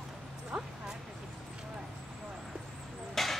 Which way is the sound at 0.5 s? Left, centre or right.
Centre.